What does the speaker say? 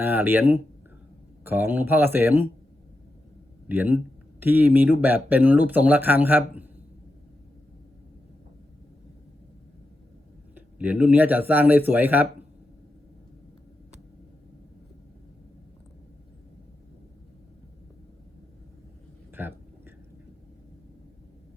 เหรียญ ของหลวงพ่อเกษม เหรียญที่มีรูปแบบเป็นรูปทรงระฆังครับ เหรียญรุ่นนี้จะสร้างได้สวยครับ ครับ